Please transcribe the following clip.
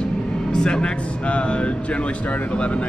Setneks generally start at 11.99.